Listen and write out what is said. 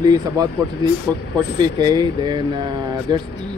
It's about 43K. Then there's